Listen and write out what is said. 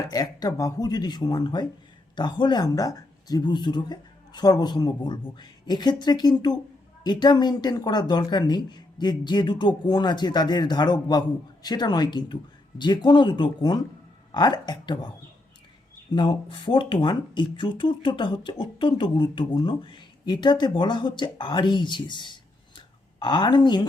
একটা বাহু যদি সমান হয়, তাহলে আমরা ত্রিভুজ দুটোকে সর্বসম বলবো। এক্ষেত্রে কিন্তু এটা মেনটেন করার দরকার নেই যে যে দুটো কোণ আছে তাদের ধারক বাহু, সেটা নয় কিন্তু, যে কোনো দুটো কোণ আর একটা বাহু। নাও ফোর্থ ওয়ান, এই চতুর্থটা হচ্ছে অত্যন্ত গুরুত্বপূর্ণ। এটাতে বলা হচ্ছে RHS। আর মিনস।